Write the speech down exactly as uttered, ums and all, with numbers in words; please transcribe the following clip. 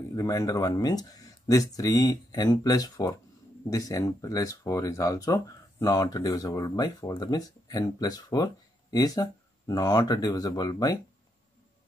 Remainder one means this three n plus four, this n plus four is also not divisible by four. That means n plus four is not divisible by.